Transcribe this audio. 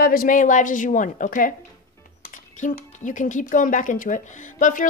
Have as many lives as you want, okay? You can keep going back into it. But if you're